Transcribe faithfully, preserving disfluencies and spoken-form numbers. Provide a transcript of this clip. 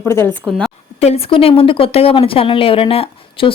ఇప్పుడు తెలుసుకుందాం. తెలుసుకునే ముందు కొత్తగా మన ఛానల్ ఎవరైనా చూ.